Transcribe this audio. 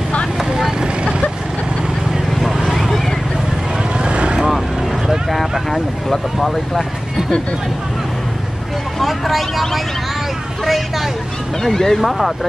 មកត្រូវការបង្ហាញផលិតផលអីខ្លះ គឺមកត្រីខ្ញុំឲ្យត្រីទៅ ហ្នឹងនិយាយមកត្រី។